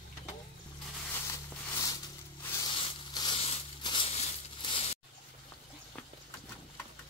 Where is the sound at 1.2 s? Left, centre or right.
Centre.